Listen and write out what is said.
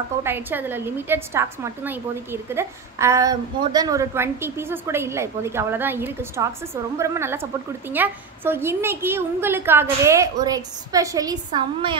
Out ஆயிடுச்சு. அதில் limited stocks மட்டும்தான் இப்போதைக்கு இருக்குது. மோர் தென் ஒரு 20 பீசஸ் கூட இல்லை இப்போதைக்கு, அவ்வளோதான் இருக்குது ஸ்டாக்ஸ். ஸோ ரொம்ப ரொம்ப நல்லா சப்போர்ட் கொடுத்தீங்க. ஸோ இன்னைக்கு உங்களுக்காகவே ஒரு எஸ்பெஷலி செம்மையான